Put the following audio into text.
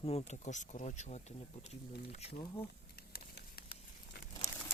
Ну, також скорочувати не потрібно нічого.